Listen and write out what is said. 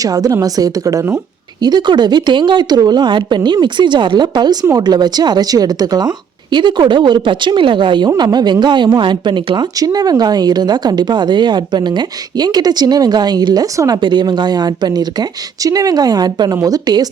நம்ம சேர்த்துக்கிடணும். இது கூடவே தேங்காய் துருவலும் ஆட் பண்ணி மிக்சி ஜாரில் பல்ஸ் மோடில் வச்சு அரைச்சி எடுத்துக்கலாம். இது கூட ஒரு பச்சை மிளகாயும் நம்ம வெங்காயமும் ஆட் பண்ணிக்கலாம். சின்ன வெங்காயம் இருந்தால் கண்டிப்பாக அதையே ஆட் பண்ணுங்கள். என்கிட்ட சின்ன வெங்காயம் இல்லை, ஸோ நான் பெரிய வெங்காயம் ஆட் பண்ணியிருக்கேன். சின்ன வெங்காயம் ஆட் பண்ணும்போது டேஸ்ட்